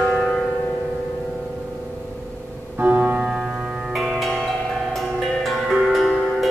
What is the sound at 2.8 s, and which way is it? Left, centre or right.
Music, right.